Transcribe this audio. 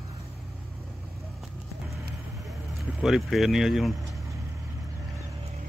اک واری پھیرنی آ جی ہن۔